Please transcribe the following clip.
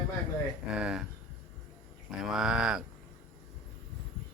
มากเลย เออ ง่ายมาก